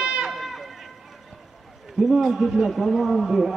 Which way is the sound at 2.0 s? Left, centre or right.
Centre.